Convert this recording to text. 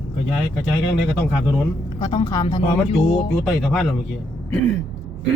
กระจายกระจายกันยังไงก็ต้องข้ามถนน ก็ต้องข้ามถนน เพราะมันจู อยู่ จูใต้สะพานแล้วเมื่อกี้